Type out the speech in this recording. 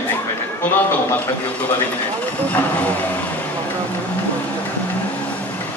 展開で、この後も全く予想ができない。